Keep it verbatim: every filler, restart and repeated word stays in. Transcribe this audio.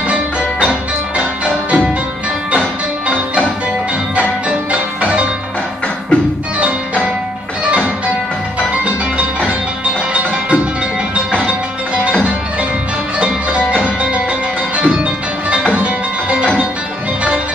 (no speech)